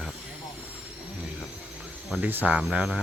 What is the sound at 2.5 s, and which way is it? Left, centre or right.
Speech, right.